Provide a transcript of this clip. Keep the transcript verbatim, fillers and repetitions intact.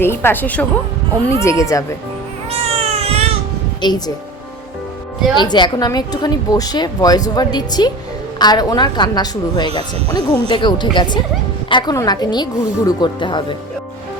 এই পাশে শোবো, অমনি জেগে যাবে। এই যে এই যে এখন আমি একটুখানি বসে ভয়েস ওভার দিচ্ছি, আর ওনার কান্না শুরু হয়ে গেছে, উনি ঘুম থেকে উঠে গেছে। এখন ওনাকে নিয়ে ঘুরু ঘুরু করতে হবে।